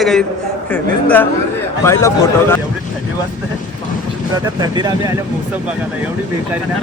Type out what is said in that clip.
नुसता पहिला फोटो. एवढी थंडी वाजते, त्या थंडीला आम्ही आल्या मोसम बघायला, एवढी बेकारी ना.